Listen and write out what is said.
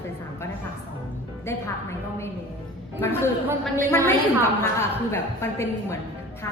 เป็นสามก็ได้พักสองได้พักไหมก็ไม่รู้ มันคือ มันไม่ถึงกับพักอะคือแบบมันเป็นเหมือนพัก